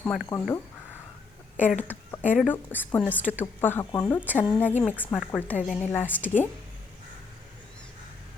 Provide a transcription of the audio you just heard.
ಮಾಡಿಕೊಂಡು 2 ಸ್ಪೂನಷ್ಟು ತುಪ್ಪ ಹಾಕ್ಕೊಂಡು ಚೆನ್ನಾಗಿ ಮಿಕ್ಸ್ ಮಾಡ್ಕೊಳ್ತಾ ಇದ್ದೇನೆ ಲಾಸ್ಟಿಗೆ.